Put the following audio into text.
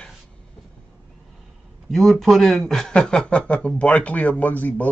You would put in Barkley and Muggsy.